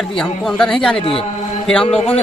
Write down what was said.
दिए, हमको अंदर नहीं जाने दिए। फिर हम लोगों ने।